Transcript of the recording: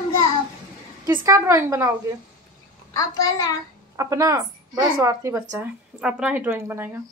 किसका ड्राइंग बनाओगे? अपना। अपना। बड़ा स्वार्थी बच्चा है, अपना ही ड्राइंग बनाएगा।